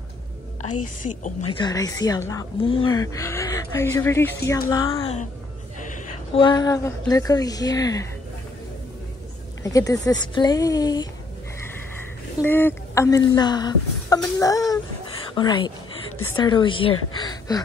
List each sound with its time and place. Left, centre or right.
0.6 s a woman's voice: left
1.2 s a woman's voice: centre
9.6 s speech: centre
12.4 s speech: centre
16.1 s a sound: left
16.3 s speech: centre